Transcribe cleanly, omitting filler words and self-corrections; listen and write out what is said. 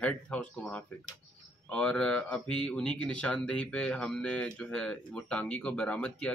Head था उसको वहाँ फेंका और अभी उन्हीं की निशानदेही पे हमने जो है वो टांगी को बरामद किया।